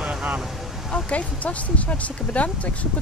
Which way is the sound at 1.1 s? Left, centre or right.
Left.